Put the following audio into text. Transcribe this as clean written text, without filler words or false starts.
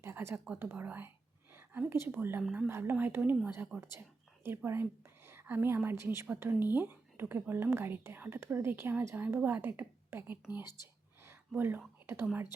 দেখা যাক কত বড় হয়। আমি কিছু বললাম না, ভাবলাম হয়তো উনি মজা করছে। এরপর আমি আমার জিনিসপত্র নিয়ে ঢুকে পড়লাম গাড়িতে। হঠাৎ করে দেখি আমার জামাইবাবু হাতে একটা প্যাকেট নিয়ে এসছে। বলল, এটা তোমার।